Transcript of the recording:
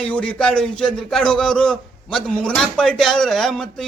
ಇವ್ರು ಈ ಕಡೆ ಇನ್ಶೂರೆನ್ಸ್ ಈ ಕಡೆ ಹೋಗೋರು. ಮತ್ತು ಮೂರ್ನಾಲ್ಕು ಪಾರ್ಟಿ ಆದ್ರೆ ಮತ್ತು.